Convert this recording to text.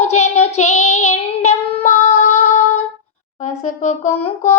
పూజలు చేయండమ్మా. పసుపు కుంకుమ.